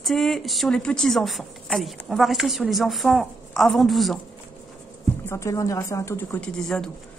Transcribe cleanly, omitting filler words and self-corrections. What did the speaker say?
Sur les petits-enfants. Allez, on va rester sur les enfants avant 12 ans. Éventuellement, on ira faire un tour du côté des ados.